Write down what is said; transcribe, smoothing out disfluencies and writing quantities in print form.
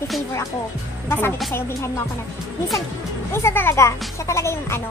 Favor ako. Diba sabi ko sa'yo, bilhan mo ako ng... Minsan talaga, siya talaga yung ano,